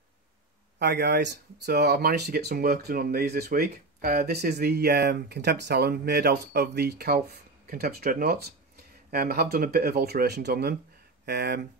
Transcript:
Hi guys, so I've managed to get some work done on these this week. This is the Contemptor Talon made out of the Calth Contemptor Dreadnoughts. I have done a bit of alterations on them.